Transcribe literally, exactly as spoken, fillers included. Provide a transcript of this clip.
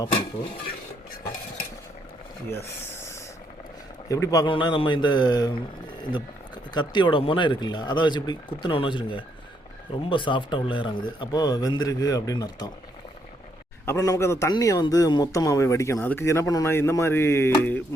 பார்ப்போம் இப்போது. எஸ், எப்படி பார்க்கணுன்னா நம்ம இந்த இந்த கத்தியோட முனை இருக்குல்ல, அதை வச்சு இப்படி குத்துனோன்னு வச்சுருங்க, ரொம்ப சாஃப்டாக உள்ளே இறங்குது. அப்போது வெந்திருக்கு அப்படின்னு அர்த்தம். அப்புறம் நமக்கு அந்த தண்ணியை வந்து மொத்தமாகவே வடிக்கணும். அதுக்கு என்ன பண்ணணும்னா இந்த மாதிரி.